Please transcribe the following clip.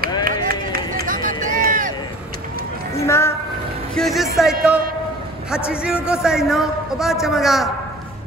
今90歳と85歳のおばあちゃまが。